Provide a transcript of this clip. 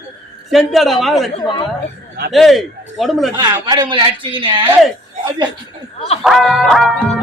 சென்டடா வாயில அடிச்சுவாங்க. ஏய், உடம்புல அடிச்சு. உடம்புல அடிச்சுக்கின்னு. ஏய். அது.